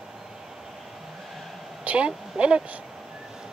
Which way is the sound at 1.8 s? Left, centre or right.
Right.